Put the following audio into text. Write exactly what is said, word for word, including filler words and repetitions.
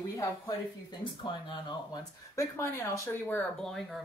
We have quite a few things going on all at once. But come on in, I'll show you where our blowing room